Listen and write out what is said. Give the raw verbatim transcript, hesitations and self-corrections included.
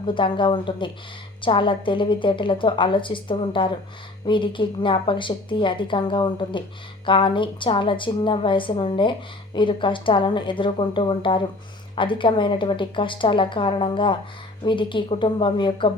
అద్భుతంగా ఉంటుంది. చాలా తెలివితేటలతో ఆలోచిస్తూ ఉంటారు. వీరికి జ్ఞాపక శక్తి అధికంగా ఉంటుంది. కానీ చాలా చిన్న వయసు నుండే వీరు కష్టాలను ఎదుర్కొంటూ ఉంటారు. అధికమైనటువంటి కష్టాల కారణంగా వీరికి కుటుంబం యొక్క.